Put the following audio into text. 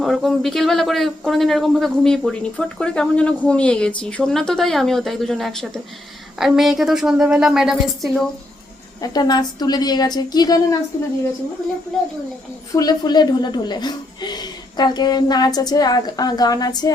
ওরকম বিকেলবেলা করে কোনোদিন এরকমভাবে ঘুমিয়ে পড়িনি, ফট করে কেমন যেন ঘুমিয়ে গেছি। সোমনাথও তাই, আমিও তাই, দুজনে একসাথে। আর মেয়েকে তো সন্ধ্যাবেলা ম্যাডাম এসেছিলো, একটা নাচ তুলে দিয়ে গেছে। কি গানে নাচ তুলে দিয়ে গেছে? ফুলে ফুলে ঢলে ফুলে ফুলে ঢলে ঢলে। কালকে নাচ আছে, গান আছে।